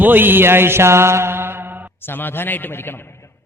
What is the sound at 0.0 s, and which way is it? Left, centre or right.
Mantra, right.